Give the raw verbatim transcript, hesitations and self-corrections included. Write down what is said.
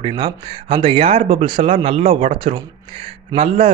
அப்படின்னா அந்த ஏர் பபிள்ஸ் எல்லாம் நல்லா உடச்சிரும். நல்லா.